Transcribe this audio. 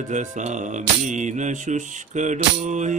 जसा मीन शुष्क डोही.